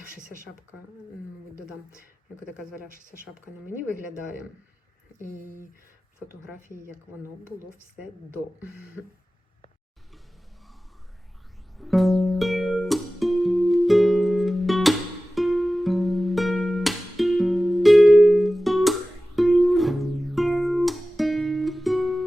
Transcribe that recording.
Звалявшася шапка, мабуть, додам, як така звалявшася шапка на мені виглядає. І фотографії, як воно було все до.